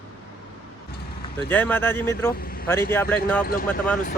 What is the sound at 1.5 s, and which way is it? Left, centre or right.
Speech, centre.